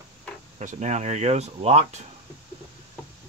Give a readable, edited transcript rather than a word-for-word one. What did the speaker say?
Press it down, here he goes, locked.